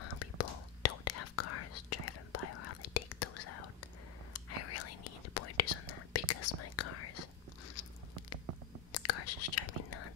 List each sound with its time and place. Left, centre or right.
0.0 s whispering: left
8.9 s whispering: left